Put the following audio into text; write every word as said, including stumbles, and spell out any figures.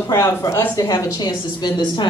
Proud for us to have a chance to spend this time.